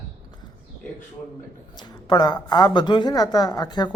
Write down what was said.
102%. પણ આ બધું છે ને, આ આખે આખું.